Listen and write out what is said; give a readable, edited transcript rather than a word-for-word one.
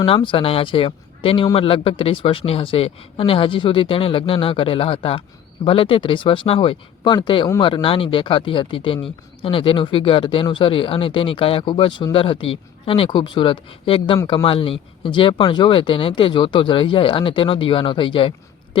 નામ સનાયા છે. તેની ઉંમર લગભગ 30 વર્ષની હશે અને હજી સુધી તેણે લગ્ન ન કરેલા હતા. ભલે તે 30 વર્ષના હોય પણ તે ઉંમર નાની દેખાતી હતી તેની, અને તેનું ફિગર, તેનું શરીર અને તેની કાયા ખૂબ જ સુંદર હતી અને ખૂબસૂરત, એકદમ કમાલની. જે પણ જોવે તેને તે જોતો જ રહી જાય અને તેનો દીવાનો થઈ જાય. તે.